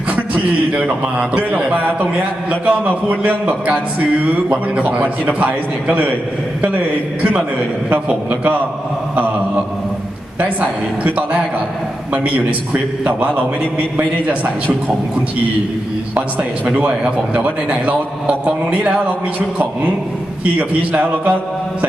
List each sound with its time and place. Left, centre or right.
0.2 s a sound: right
2.5 s a man's voice: right
13.1 s a man's voice: right
17.3 s a man's voice: right
20.4 s a man's voice: right